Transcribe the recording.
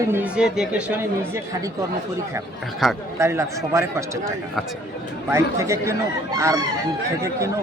নিজে দেখে শুনে নিজে খাঁটি কর্ম করি খাক। খাক। তারই লাভ, সবারই কষ্টের টাকা। আচ্ছা। বাইক থেকে কেন আর দূর থেকে কেন।